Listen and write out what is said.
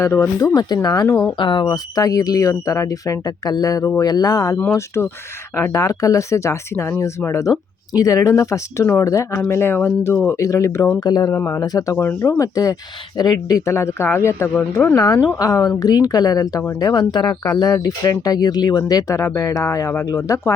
ಒಂದು ಮತ್ತು ನಾನು ಹೊಸ್ದಾಗಿರಲಿ ಒಂಥರ ಡಿಫ್ರೆಂಟಾಗಿ ಕಲ್ಲರು ಎಲ್ಲ ಆಲ್ಮೋಸ್ಟು ಡಾರ್ಕ್ ಕಲರ್ಸೇ ಜಾಸ್ತಿ ನಾನು ಯೂಸ್ ಮಾಡೋದು. ಇದೆರಡನ್ನ ಫಸ್ಟು ನೋಡಿದೆ. ಆಮೇಲೆ ಒಂದು ಇದರಲ್ಲಿ ಬ್ರೌನ್ ಕಲರ್ನ ಮಾನಸ ತೊಗೊಂಡ್ರು, ಮತ್ತು ರೆಡ್ ಇತ್ತಲ್ಲ ಅದು ಕಾವ್ಯ ತೊಗೊಂಡ್ರು. ನಾನು ಒಂದು ಗ್ರೀನ್ ಕಲರಲ್ಲಿ ತೊಗೊಂಡೆ. ಒಂಥರ ಕಲರ್ ಡಿಫ್ರೆಂಟಾಗಿರಲಿ, ಒಂದೇ ಥರ ಬೇಡ ಯಾವಾಗಲೂ ಅಂತ.